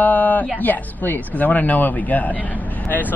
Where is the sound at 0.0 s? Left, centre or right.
Left.